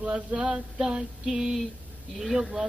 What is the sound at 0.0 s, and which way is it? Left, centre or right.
Female singing, centre.